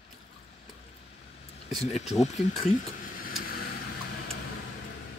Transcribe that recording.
Ist in Äthiopien Krieg?